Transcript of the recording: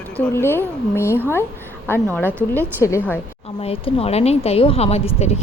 তুললে মেয়ে হয় আর নড়া তুললে ছেলে হয়। আমাদের তো নড়া নেই, তাই ও হামাদিস্তা।